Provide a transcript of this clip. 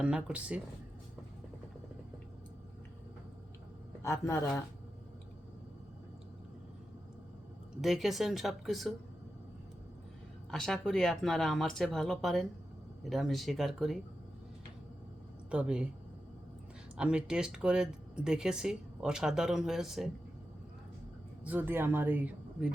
রান্না করছি। আপনারা দেখেছেন সব কিছু, আশা করি আপনারা আমার চেয়ে ভালো পারেন, এটা আমি স্বীকার করি। তবে আমি টেস্ট করে দেখেছি, অসাধারণ হয়েছে। যদি আমার এই